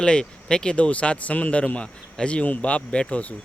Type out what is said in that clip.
લઈ ફેંકી દઉં સાત સમંદરમાં, હજી હું બાપ બેઠો છું.